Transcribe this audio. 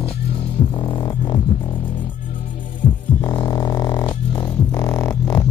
(no speech)